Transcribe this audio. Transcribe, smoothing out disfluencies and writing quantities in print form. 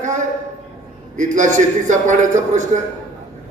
काय इथला शेतीचा पाण्याचा प्रश्न आहे.